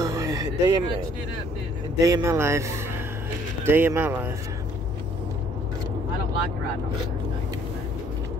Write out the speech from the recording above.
Day in my life. Day in my life. I don't like riding on Thursday too much.